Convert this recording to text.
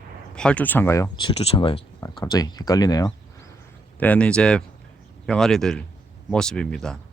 8주차인가요? 7주차인가요? 갑자기 헷갈리네요. 된 이제 병아리들 모습입니다.